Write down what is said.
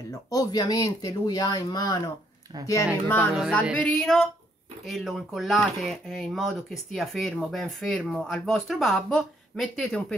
Ovviamente lui ha in mano, tiene in mano l'alberino e lo incollate in modo che stia fermo, ben fermo al vostro babbo. Mettete un